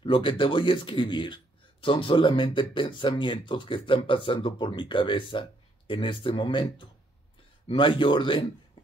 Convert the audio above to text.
Lo que te voy a escribir son solamente pensamientos que están pasando por mi cabeza en este momento. No hay orden.